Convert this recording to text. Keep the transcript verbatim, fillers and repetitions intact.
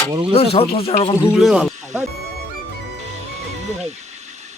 সব এরকম। ছোটগুলোই ভালো।